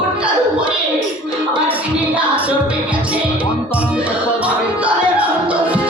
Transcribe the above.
তার উপরে আমার ঘৃণা জন্মে গেছে। অন্তর অন্তঃস্থল থেকে। অন্তরের অন্তর।